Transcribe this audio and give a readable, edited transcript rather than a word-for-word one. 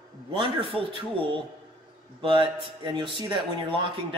Wonderful tool, but, and you'll see that when you're locking